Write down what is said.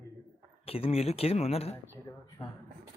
Kedim geliyor. Kedi mi o nerede? Kedi bak. Ha.